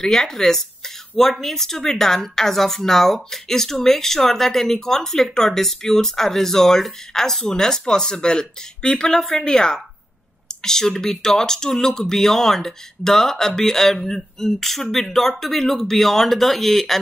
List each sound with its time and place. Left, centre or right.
0.0 s a woman's voice: centre